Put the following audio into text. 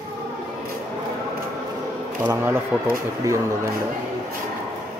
பழங்கால ஃபோட்டோ எப்படி இருந்ததுன்னு.